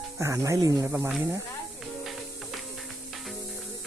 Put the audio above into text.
อาหารมาให้ลิงอะไรประมาณนี้นะ